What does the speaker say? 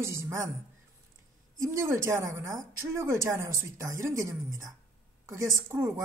지만 입력을 제한하거나 출력을 제한할 수 있다. 이런 개념입니다. 그게 스크롤과.